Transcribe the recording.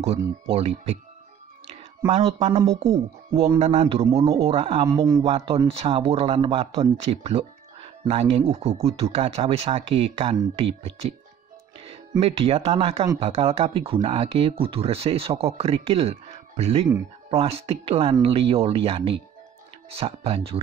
Nggon polybag. Manut panemuku, wong nenandur mono ora amung waton sawur lan waton ceblok, nanging uga kudu kacawisake kanthi becik. Media tanah kang bakal kapigunakake kudu resik saka krikil, beling, plastik lan liya-liyane. Sabanjure.